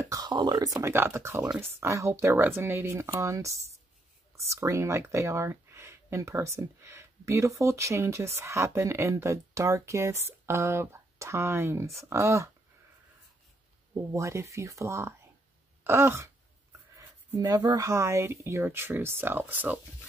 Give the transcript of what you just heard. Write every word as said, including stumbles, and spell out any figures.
The colors, oh my God, the colors. I hope they're resonating on screen like they are in person. Beautiful changes happen in the darkest of times. Ugh. What if you fly? Ugh. Never hide your true self. So